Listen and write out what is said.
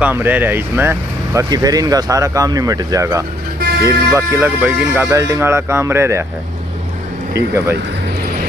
काम रह रहा है इसमें, बाकी फिर इनका सारा काम निमट जाएगा। ये बाकी लगभग इनका वेल्डिंग वाला काम रह रहा है। ठीक है भाई।